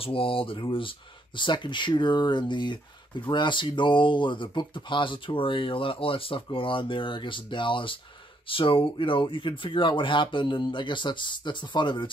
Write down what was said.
Oswald and who is the second shooter and the grassy knoll or the book depository, all that stuff going on there, I guess, in Dallas. So, you know, you can figure out what happened, and I guess that's the fun of it.